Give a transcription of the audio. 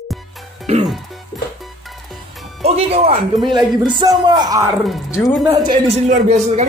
Oke kawan, kembali lagi bersama Arjuna C di sini luar biasa sekali.